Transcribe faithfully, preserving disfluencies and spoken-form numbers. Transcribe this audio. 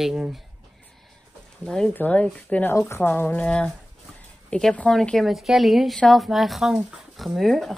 Leuk, leuk. We kunnen ook gewoon... Uh... Ik heb gewoon een keer met Kelly zelf mijn gang gemuur,